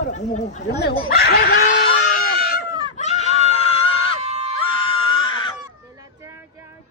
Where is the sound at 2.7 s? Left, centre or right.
Centre.